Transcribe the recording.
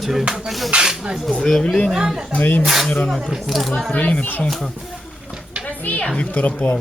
Заявление на имя Генерального прокурора Украины Пшонка Виктора Павловича.